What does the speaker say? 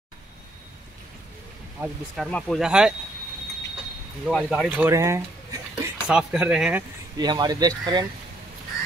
आज विश्वकर्मा पूजा है, हम लोग आज गाड़ी धो रहे हैं, साफ कर रहे हैं। ये हमारे बेस्ट फ्रेंड।